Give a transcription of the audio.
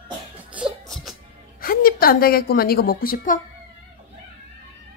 한 입도 안 되겠구만. 이거 먹고 싶어?